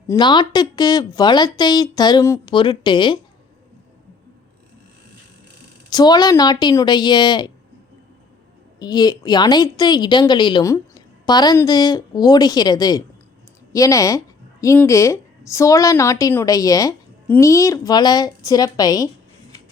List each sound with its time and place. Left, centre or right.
0.1 s a woman's voice: centre
5.9 s a woman's voice: centre
8.8 s a woman's voice: centre